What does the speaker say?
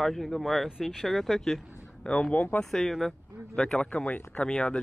Margem do mar assim, chega até aqui. É um bom passeio, né? Daquela caminhada.